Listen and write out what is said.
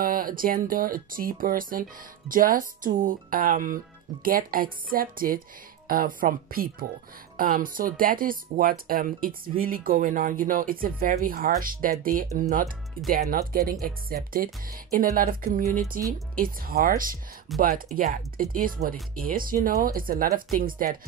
gender, a T person, just to get accepted from people. So that is what it's really going on. You know, it's a very harsh that they are not getting accepted in a lot of community. It's harsh, but yeah, it is what it is. You know, it's a lot of things that